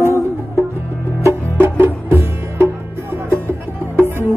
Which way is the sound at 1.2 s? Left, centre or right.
Right.